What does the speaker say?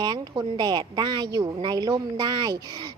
งทนแดดได้อยู่ในร่มได้